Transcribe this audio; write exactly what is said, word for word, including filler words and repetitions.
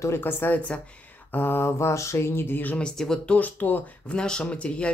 Который касается э, вашей недвижимости. Вот то, что в нашем материале.